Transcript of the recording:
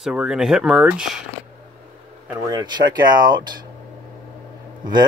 So we're going to hit merge, and we're going to check out this.